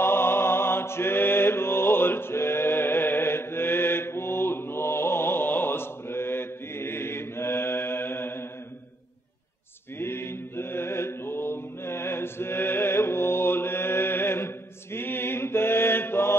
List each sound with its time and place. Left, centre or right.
0.0 s mantra: left
9.9 s mantra: left